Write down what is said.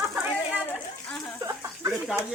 ఇక్కడ స్టార్ట్.